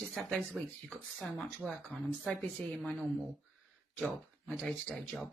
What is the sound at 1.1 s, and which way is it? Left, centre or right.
Speech, centre.